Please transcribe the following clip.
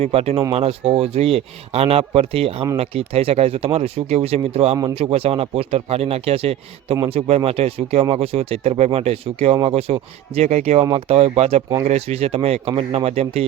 પાર્ટીનો માણસ હોવો જોઈએ. આના પરથી આમ નક્કી થઈ શકાય છે. તમારું શું કહેવું છે મિત્રો? આ મનસુખ વસાવાના પોસ્ટર ફાડી નાખ્યા છે, તો મનસુખભાઈ માટે શું કહેવા માગો છો? ચૈતરભાઈ માટે શું કહેવા માગો છો? જે કંઈ કહેવા માગતા હોય ભાજપ કોંગ્રેસ વિશે તમે કમેન્ટના માધ્યમથી.